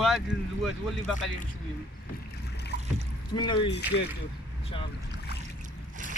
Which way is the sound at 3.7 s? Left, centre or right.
Left.